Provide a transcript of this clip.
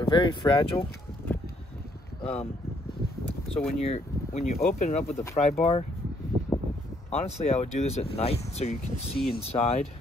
They're very fragile. So when you open it up with a pry bar, honestly, I would do this at night so you can see inside.